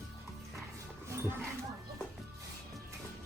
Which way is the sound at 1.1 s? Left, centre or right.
Right.